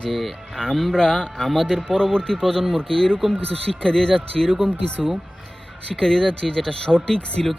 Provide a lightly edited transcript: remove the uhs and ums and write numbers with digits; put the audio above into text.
যে আমরা আমাদের পরবর্তী প্রজন্মকে এরকম কিছু শিক্ষা দিয়ে যাচ্ছি, এরকম কিছু শিক্ষা দিয়ে যাচ্ছি যেটা সঠিক ছিল।